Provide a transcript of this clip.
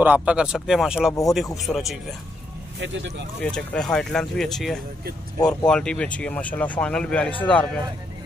राब्ता कर सकते हैं। माशाल्लाह बहुत ही खूबसूरत चीज़ है। ये चेक करें, हाइट लेंथ भी अच्छी है और क्वालिटी भी अच्छी है माशाल्लाह। फाइनल 42,000 रुपये।